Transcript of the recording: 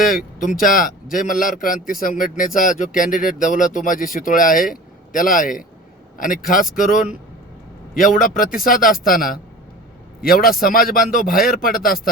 तुमच्या जय मल्हार क्रांती संघटनेचा जो कॅन्डिडेट दौलत उमाजी शितोळे आहे त्याला आहे. आणि खास करून एवढा प्रतिसाद असताना, एवढा समाज बांधव बाहेर पडत असताना.